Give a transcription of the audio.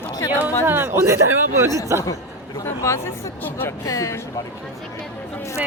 귀여운 사람. 언니 닮아 보여 진짜. 맛있을 것 같아. 맛있게 드세요.